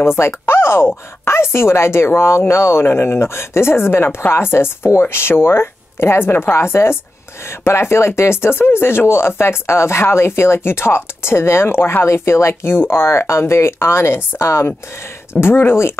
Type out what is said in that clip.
Was like, oh, I see what I did wrong. No, no, no, no, no. This has been a process for sure. It has been a process, but I feel like there's still some residual effects of how they feel like you talked to them or how they feel like you are very honest, brutally